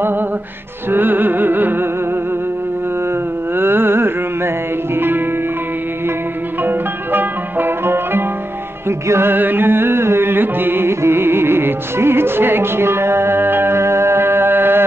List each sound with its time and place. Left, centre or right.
0.9 s music: right
3.5 s a sound: right
4.9 s music: right
6.6 s music: right
9.3 s carnatic music: right